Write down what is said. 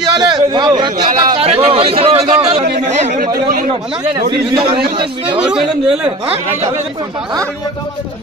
దౌర్జన్యం చేయలే.